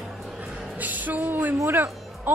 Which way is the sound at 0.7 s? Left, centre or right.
Right.